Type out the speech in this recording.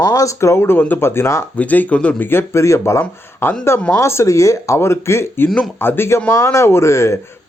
Mass crowd வந்து பார்த்தீங்கன்னா விஜய்க்கு வந்து ஒரு மிகப்பெரிய பலம். அந்த மாஸ்லேயே அவருக்கு இன்னும் அதிகமான ஒரு